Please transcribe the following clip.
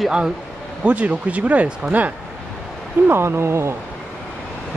5時、6時ぐらいですかね。今。